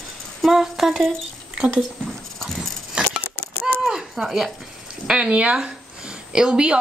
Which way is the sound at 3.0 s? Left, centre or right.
Centre.